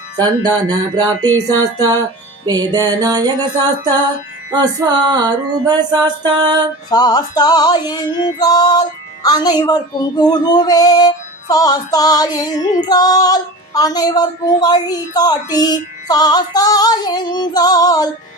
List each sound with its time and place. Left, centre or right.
0.2 s music: centre
4.5 s music: centre
6.9 s female singing: centre